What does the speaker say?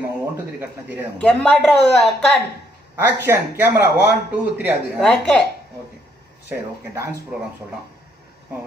1 2 3 கட்டினா தெரியாது. Camera action. Action, camera 1 2 3 அது. ஓகே. ஓகே, சரி, okay. Dance program சொல்கிறான்.